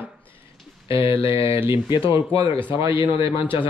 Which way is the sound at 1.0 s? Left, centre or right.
Left.